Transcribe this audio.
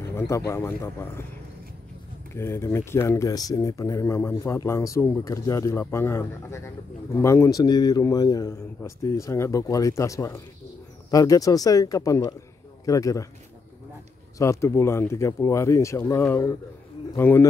Mantap Pak, mantap Pak. Oke, demikian guys, ini penerima manfaat langsung bekerja di lapangan, membangun sendiri rumahnya, pasti sangat berkualitas Pak. Target selesai kapan Pak? Kira-kira? 1 bulan, 30 hari insya Allah bangunan.